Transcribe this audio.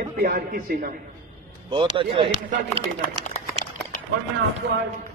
प्यार की सेना है, बहुत अच्छे। अहिंसा की सेना है। और मैं आपको आज।